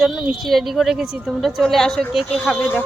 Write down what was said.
জন্য মিষ্টি রেডি করে রেখেছি, তোমরা চলে আসো, কে কে খাবে দেখো।